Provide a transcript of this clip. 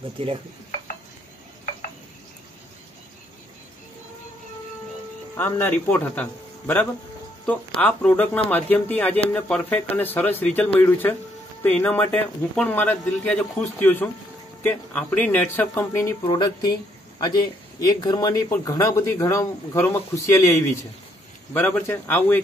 બધી રાખ. આમના રિપોર્ટ હતા, બરાબર. તો આ પ્રોડક્ટના માધ્યમથી આજે એમને પરફેક્ટ અને સરસ રિઝલ્ટ મળ્યું છે. તો એના માટે હું પણ મારા દિલથી આજે ખુશ થયો છું કે આપણી નેટસર્ફ કંપનીની પ્રોડક્ટથી આજે એક ઘરમાં નહીં પણ ઘણા બધી ઘણા ઘરોમાં ખુશિયાલી આવી છે, બરાબર છે. આવું એક.